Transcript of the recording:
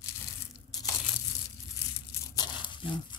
No.